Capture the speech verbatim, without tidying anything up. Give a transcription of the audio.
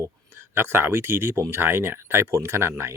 รักษาวิธีที่ผมใช้เนี่ยได้ผลขนาดไหน